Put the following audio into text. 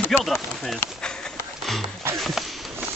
W biodrach trochę jest.